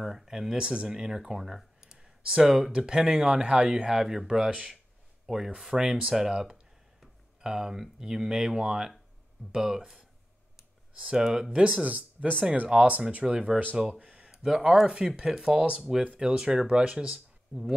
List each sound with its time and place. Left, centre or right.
0.0 s speech: centre
11.1 s speech: centre
11.8 s speech: right
14.3 s speech: centre